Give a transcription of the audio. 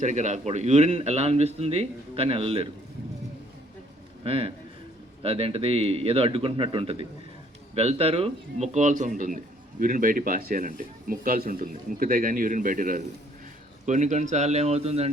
సరిగ్గా రాకపోవడం, యూరిన్ ఎలా అనిపిస్తుంది కానీ వెళ్ళలేరు. అదేంటిది ఏదో అడ్డుకుంటున్నట్టు ఉంటుంది. వెళ్తారు, ముక్కవాల్సి ఉంటుంది. యూరిన్ బయటికి పాస్ చేయాలంటే ముక్కాల్సి ఉంటుంది. ముక్కితే కానీ యూరిన్ బయటికి రాదు. కొన్ని కొన్నిసార్లు ఏమవుతుందంటే.